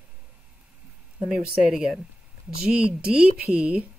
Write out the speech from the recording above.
Let me say it again. GDP.